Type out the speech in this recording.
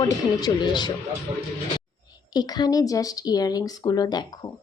এখানে চলে এসো। এখানে জাস্ট ইয়াররিংসগুলো দেখো।